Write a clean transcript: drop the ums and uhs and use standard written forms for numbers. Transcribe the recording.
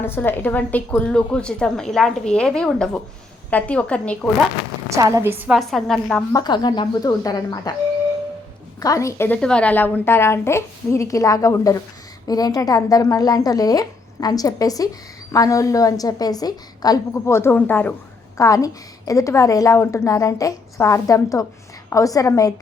మనసులో ఎటువంటి కుళ్ళు, కుచితం ఇలాంటివి ఏవీ ఉండవు. ప్రతి ఒక్కరిని కూడా చాలా విశ్వాసంగా, నమ్మకంగా నమ్ముతూ ఉంటారనమాట. కానీ ఎదుటివారు అలా ఉంటారా అంటే వీరికి ఇలాగా ఉండరు. మీరేంటంటే అందరు మనలాంటి వాళ్ళే అని చెప్పేసి, మనోళ్ళు అని చెప్పేసి కలుపుకుపోతూ ఉంటారు. కానీ ఎదుటివారు ఎలా ఉంటున్నారంటే స్వార్థంతో అవసరమైతే.